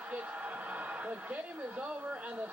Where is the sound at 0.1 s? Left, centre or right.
Right.